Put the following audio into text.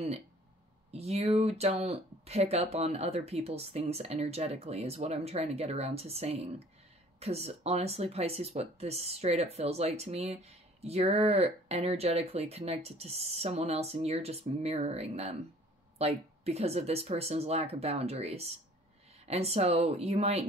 You don't pick up on other people's things energetically is what I'm trying to get around to saying. Because honestly, Pisces, what this straight up feels like to me, you're energetically connected to someone else and you're just mirroring them. Like, because of this person's lack of boundaries. And so you might